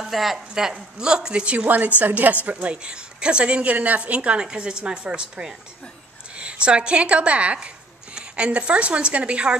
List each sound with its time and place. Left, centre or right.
0.0 s a woman's voice: centre; by 1.7 s right
2.0 s a woman's voice: right
2.4 s a woman's voice: right